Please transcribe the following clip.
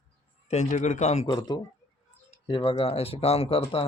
त्यांच्याकडे काम करतो. हे बघा, असे काम करता.